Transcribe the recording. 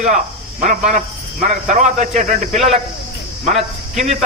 మన మన మన తర్వాత వచ్చేటువంటి పిల్లలకు, మన కింది.